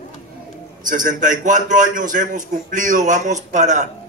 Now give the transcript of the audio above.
64 años hemos cumplido, vamos para